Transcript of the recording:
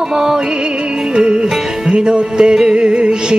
思い祈ってる。